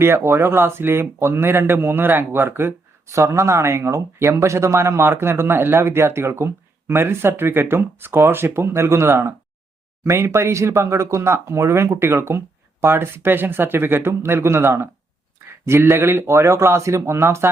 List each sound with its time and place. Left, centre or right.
0.0 s speech: right